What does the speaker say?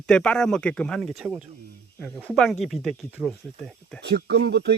그때 빨아먹게끔 하는 게 최고죠. 후반기 비대기 들어왔을 때 그때. 지금부터.